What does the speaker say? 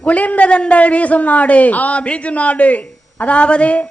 குளிர்ந்த தென்றல் வீசும் நாடு. வீசும் நாடு. அதாவது.